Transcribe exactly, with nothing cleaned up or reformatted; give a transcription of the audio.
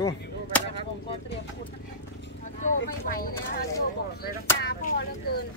ผมก็เตรียมขุด โจไม่ไหวแล้วโจบอกตาพ่อเหลือเกิน